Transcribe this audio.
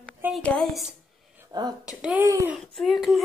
Hey guys, today we're gonna